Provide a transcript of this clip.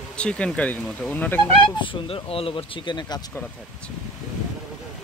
Chicken কারির মধ্যে ওড়নাটা কিন্তু খুব সুন্দর, অল ওভার চিকেনে কাজ করা থাকছে।